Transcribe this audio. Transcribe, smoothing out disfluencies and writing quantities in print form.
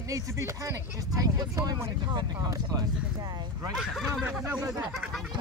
Need to be panicked. Just take your time when the defender comes close. Great. Now go there.